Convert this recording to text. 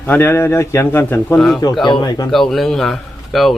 เอาเดี๋ยวเขียนก่อนสันคนมีโชคเขียนไว้ก่อน 91ฮะเก้า